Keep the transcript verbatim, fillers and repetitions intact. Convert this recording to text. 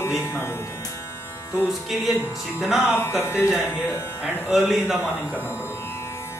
देखना बोलते हैं। तो उसके लिए जितना आप करते जाएंगे and early in the morning करना पड़ेगा।